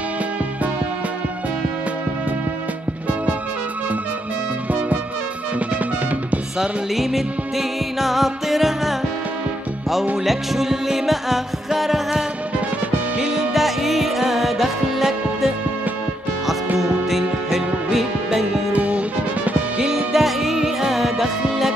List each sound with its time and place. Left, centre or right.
4.6 s music: right
7.0 s music: centre
10.1 s music: centre
13.2 s music: centre
13.5 s music: centre
16.7 s music: centre
18.7 s music: right
20.1 s music: centre